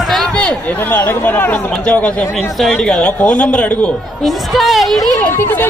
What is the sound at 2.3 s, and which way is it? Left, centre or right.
Speech, centre.